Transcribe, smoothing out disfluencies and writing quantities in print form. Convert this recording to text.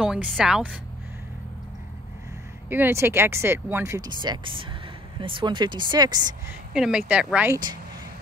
Going south, you're going to take exit 156. And this 156, you're going to make that right.